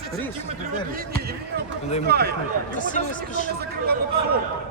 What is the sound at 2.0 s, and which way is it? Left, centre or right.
Speech, right.